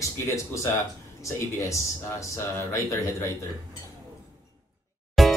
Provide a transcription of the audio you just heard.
Experience po sa ABS, sa writer, head writer.